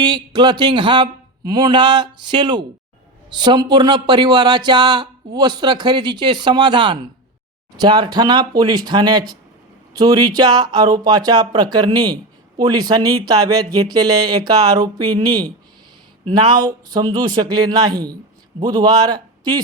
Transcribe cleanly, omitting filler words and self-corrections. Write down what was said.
Clothing hub, मोंढा, सेलू. संपूर्ण परिवाराच्या वस्त्र खरेदीचे समाधान. चारठाणा पोलीस ठाण्यात चोरीच्या आरोपाच्या प्रकरणी पोलिसांनी ताब्यात घेतलेल्या एका आरोपींनी नाव समजू शकले नाही. बुधवार 30.